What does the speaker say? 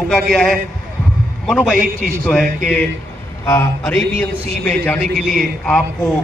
रोका गया है। मनु भाई, एक चीज तो है कि अरेबियन सी में जाने के लिए आपको।